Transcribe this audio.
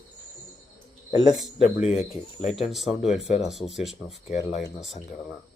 LSWAK, Light and Sound Welfare Association of Kerala എന്ന സംഘടന.